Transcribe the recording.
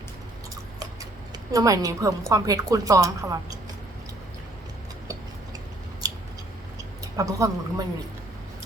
หน่อไม้นี่เพิ่มความเผ็ดคูณสองค่ะว่า ปรับความอุ่นขึ้นมาอยู่นี่